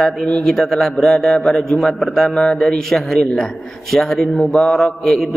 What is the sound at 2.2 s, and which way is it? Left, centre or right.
A man's voice, centre.